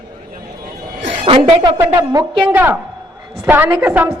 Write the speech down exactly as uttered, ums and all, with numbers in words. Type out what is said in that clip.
అంతేకాకుండా ముఖ్యంగా స్థానిక సంస్థ.